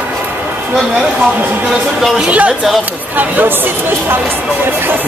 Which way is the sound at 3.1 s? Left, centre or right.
Right.